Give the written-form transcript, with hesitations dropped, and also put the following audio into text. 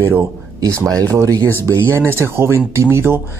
Pero Ismael Rodríguez veía en ese joven tímido